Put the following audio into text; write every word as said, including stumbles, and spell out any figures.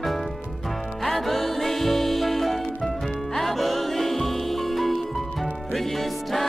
Abilene, Abilene, prettiest town.